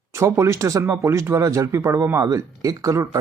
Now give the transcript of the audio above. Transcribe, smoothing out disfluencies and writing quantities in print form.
છ પોલીસ સ્ટેશનમાં પોલીસ દ્વારા ઝડપી પાડવામાં આવેલ 1 કરોડ.